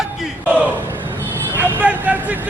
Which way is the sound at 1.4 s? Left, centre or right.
Right.